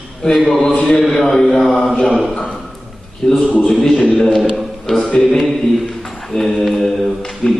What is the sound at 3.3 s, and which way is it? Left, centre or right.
A man's voice, centre.